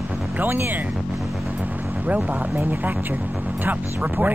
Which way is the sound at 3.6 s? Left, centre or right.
Right.